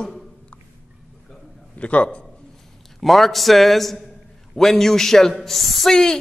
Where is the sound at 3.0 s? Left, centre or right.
Centre.